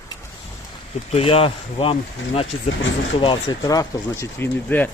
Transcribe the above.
Тобто я вам, значить, запрезентував цей трактор, значить, він іде.